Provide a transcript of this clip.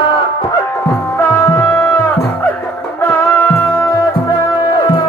না না।